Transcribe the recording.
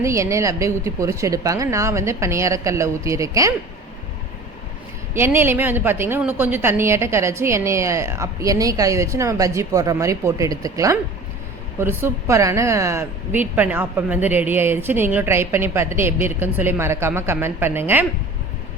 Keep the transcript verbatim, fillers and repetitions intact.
வந்து எண்ணெயில் அப்படியே ஊற்றி பொரிச்சு எடுப்பாங்க. நான் வந்து பணியாரக்கல்ல ஊற்றியிருக்கேன். எண்ணெயிலையுமே வந்து பார்த்திங்கன்னா இன்னும் கொஞ்சம் தண்ணியாட்ட கரைச்சி எண்ணெயை அப் எண்ணெயை காய வச்சு நம்ம பஜ்ஜி போடுற மாதிரி போட்டு எடுத்துக்கலாம். ஒரு சூப்பரான வீட் பண்ணி ஆப்பம் வந்து ரெடி ஆயிடுச்சு. நீங்களும் ட்ரை பண்ணி பார்த்துட்டு எப்படி இருக்குன்னு சொல்லி மறக்காமல் கமெண்ட் பண்ணுங்கள்.